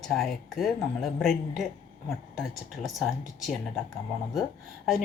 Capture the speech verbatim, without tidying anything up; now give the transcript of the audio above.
ചായക്ക് നമ്മൾ ബ്രെഡ് മുട്ട വെച്ചിട്ടുള്ള സാൻഡ്വിച്ചാണ് ഉണ്ടാക്കാൻ പോണത്. അതിന്.